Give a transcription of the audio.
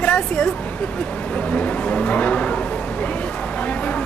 Gracias.